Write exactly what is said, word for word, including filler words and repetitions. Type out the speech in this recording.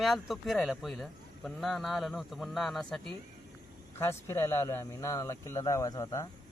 मी आलतो फिरायला पहिलं, पण नाना आलं नव्हतं, मग नानासाठी खास फिरायला आलोय आम्ही. नानाला किल्ला दावायचा होता.